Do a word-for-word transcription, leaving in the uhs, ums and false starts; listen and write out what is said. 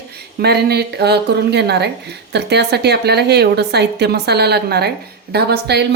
Marinate करून घेणार आहे. तर त्यासाठी आपल्याला हे एवढं साहित्य मसाला लागणार आहे. ढाबा स्टाईल.